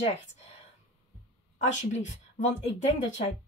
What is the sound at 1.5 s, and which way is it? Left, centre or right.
Speech, left.